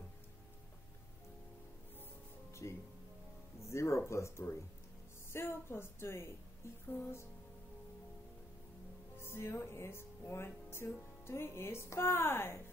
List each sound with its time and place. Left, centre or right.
2.5 s music: left
3.6 s speech: left
6.9 s music: left
9.2 s speech: left